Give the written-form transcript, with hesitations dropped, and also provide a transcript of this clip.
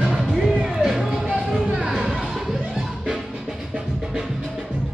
И друг на друга.